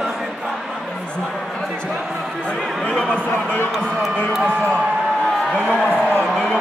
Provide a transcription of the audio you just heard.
Ndio hiyo masaa, ndio hiyo masaa, ndio hiyo masaa. Ndio hiyo masaa, ndio hiyo.